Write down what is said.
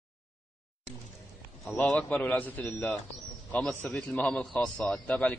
الله أكبر والعزة لله. قامت سرية المهام الخاصة التابعة.